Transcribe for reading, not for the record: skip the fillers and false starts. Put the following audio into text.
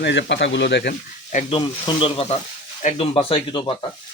এই যে পাতাগুলো দেখেন, একদম সুন্দর পাতা, একদম বাছাইকৃত পাতা।